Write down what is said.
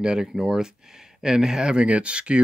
Magnetic north and having it skew.